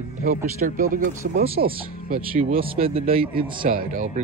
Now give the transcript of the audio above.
Help her start building up some muscles. But she will spend the night inside. I'll bring